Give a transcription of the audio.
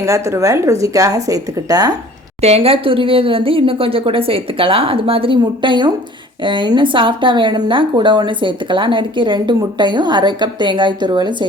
தேங்காய் துருவல் ருசிக்காக சேர்த்துக்கிட்டேன். தேங்காய் துருவியது வந்து இன்னும் கொஞ்சம் கூட சேர்த்துக்கலாம். அது மாதிரி முட்டையும் இன்னும் சாஃப்டாக வேணும்னா கூட ஒன்று சேர்த்துக்கலாம். நான் 2 முட்டையும் அரை கப் தேங்காய் துருவலும்.